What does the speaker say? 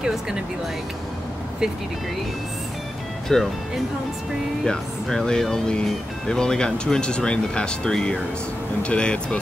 It was going to be like 50 degrees. True. In Palm Springs. Yeah, apparently they've only gotten 2 inches of rain in the past 3 years, and today it's supposed